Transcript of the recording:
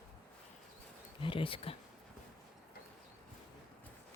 Грязька.